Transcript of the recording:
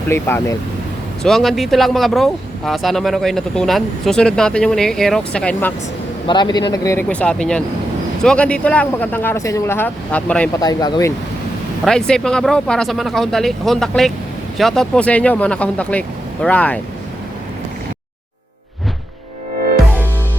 Display panel. So hanggang dito lang mga bro. Sana meron kayo natutunan. Susunod natin yung Aerox saka NMAX. Marami din na nagre-request sa atin yan. So hanggang dito lang. Magandang araw sa inyong lahat at marami pa tayong gagawin. Ride safe mga bro para sa mga naka Honda Click. Shoutout po sa inyo mga naka Honda Click. Alright.